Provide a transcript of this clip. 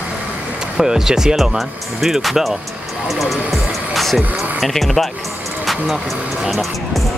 I thought it was just yellow, man. The blue looks better. Sick. Anything on the back? Nothing. No, nothing.